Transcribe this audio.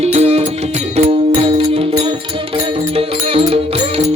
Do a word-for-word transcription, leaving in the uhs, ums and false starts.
चोरी.